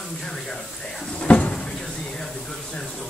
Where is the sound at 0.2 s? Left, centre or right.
Centre.